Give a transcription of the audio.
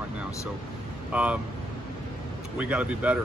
Right now. So we got to be better.